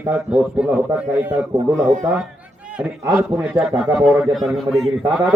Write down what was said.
काळ खवसपूरला होता, काही काळ कोंडूला होता आणि आज पुण्याच्या काका पवारांच्या तालमीमध्ये गेली 7-8.